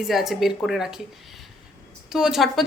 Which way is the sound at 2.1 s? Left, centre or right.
Centre.